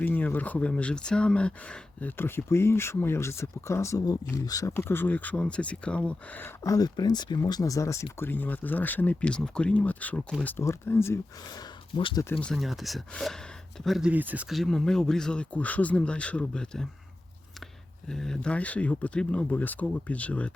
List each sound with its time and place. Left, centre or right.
0.0 s speech: centre
11.9 s speech: left
12.3 s speech: centre
18.1 s speech: centre